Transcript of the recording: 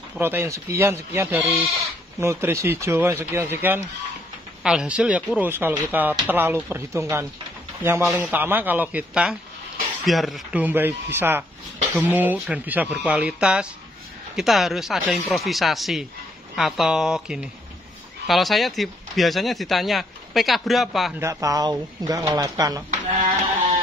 Protein sekian sekian dari nutrisi hijauan sekian sekian, alhasil ya kurus kalau kita terlalu perhitungkan. Yang paling utama kalau kita biar domba bisa gemuk dan bisa berkualitas, kita harus ada improvisasi atau gini. Kalau saya biasanya ditanya PK berapa, nggak tahu, nggak ngelabkan.